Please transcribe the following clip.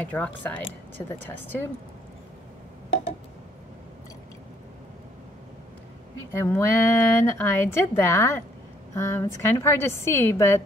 Hydroxide to the test tube. And when I did that, it's kind of hard to see, but